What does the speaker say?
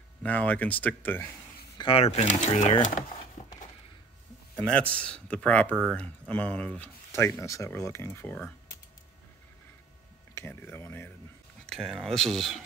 Now I can stick the cotter pin through there, and that's the proper amount of tightness that we're looking for. I can't do that one-handed. Okay, now this is